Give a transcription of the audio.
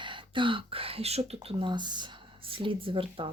Так, і що тут у нас слід звертати?